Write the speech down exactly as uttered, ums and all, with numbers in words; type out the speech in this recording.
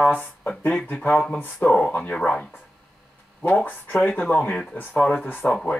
Pass a big department store on your right. Walk straight along it as far as the subway.